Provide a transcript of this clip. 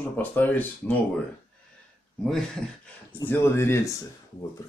Нужно поставить новые. Мы сделали рельсы. Вот.